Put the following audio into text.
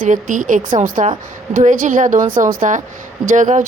व्यक्ती, एक संस्था. धुळे जिल्हा 2 संस्था, जळगाव.